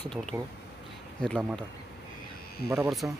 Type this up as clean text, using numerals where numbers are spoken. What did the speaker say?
થોડો થોડો, એટલા માટે, બરાબર છે.